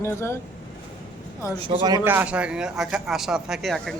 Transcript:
নিয়ে যায়। আর কিছু সবার একটা আশা থাকে, আকাঙ্ক্ষা।